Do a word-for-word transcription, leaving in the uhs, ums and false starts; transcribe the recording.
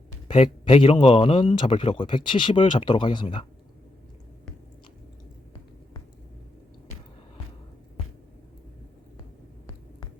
백, 백 이런 거는 잡을 필요 없고요. 백칠십을 잡도록 하겠습니다.